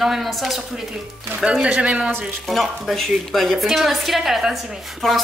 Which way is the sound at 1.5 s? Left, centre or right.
Right.